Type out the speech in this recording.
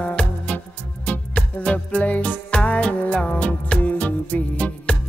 The place I long to be.